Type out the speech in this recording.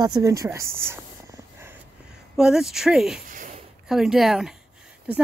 Lots of interests. Well, this tree coming down does not.